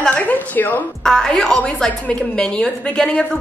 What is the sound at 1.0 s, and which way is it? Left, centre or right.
A woman's voice, centre.